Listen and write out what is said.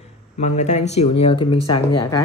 Mà người ta đánh xỉu nhiều thì mình sàng nhẹ cái.